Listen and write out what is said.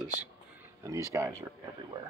And these guys are everywhere.